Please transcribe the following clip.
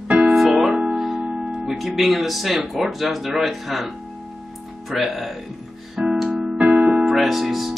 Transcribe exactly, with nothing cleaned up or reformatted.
Four. We keep being in the same chord, just the right hand pre uh, presses.